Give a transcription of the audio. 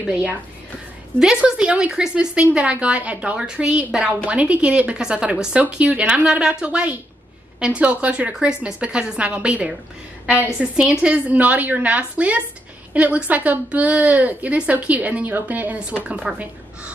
But yeah, this was the only Christmas thing that I got at Dollar Tree, but I wanted to get it because I thought it was so cute, and I'm not about to wait until closer to Christmas because it's not going to be there. It says Santa's Naughty or Nice List, and it looks like a book. It is so cute. And then you open it in this little compartment.